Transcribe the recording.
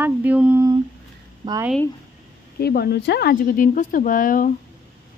राखिदिउँ। भाइ, केही भन्नु छ? आजको दिन कस्तो भयो?